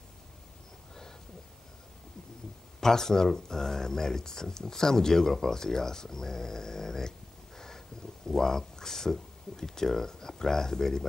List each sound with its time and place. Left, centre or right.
2.8 s speech: centre